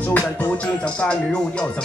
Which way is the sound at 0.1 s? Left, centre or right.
Left.